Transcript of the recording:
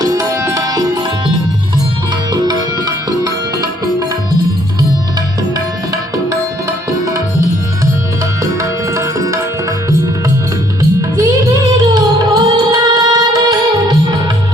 জীবের কল্যাণে।